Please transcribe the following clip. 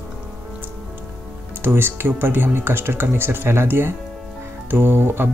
तो इसके ऊपर भी हमने कस्टर्ड का मिक्सचर फैला दिया है। तो अब